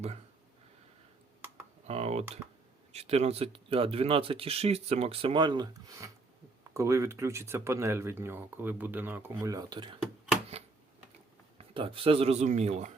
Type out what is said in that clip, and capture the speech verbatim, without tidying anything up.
А от чотирнадцять, а, дванадцять і шість — це максимально, коли відключиться панель від нього, коли буде на акумуляторі. Так, все зрозуміло.